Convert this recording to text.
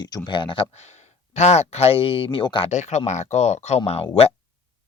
ชุมแพนะครับ ถ้าใครมีโอกาสได้เข้ามาก็เข้ามาแวะ